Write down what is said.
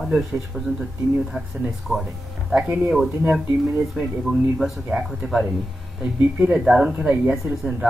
হলেও শেষ পর্যন্ত তিনিও থাকছেন না স্কোয়াডে। তাকে নিয়ে অধিনায়ক, টিম ম্যানেজমেন্ট এবং নির্বাচক এক হতে পারেনি। তাই বিপিএলে দারুণ খেলা ইয়াসির হোসেন।